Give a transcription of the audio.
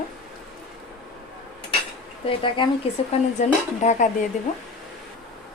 তো এটাকে আমি কিছুক্ষণের জন্য ঢাকা দিয়ে দেব।